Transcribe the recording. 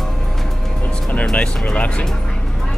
It's kind of nice and relaxing.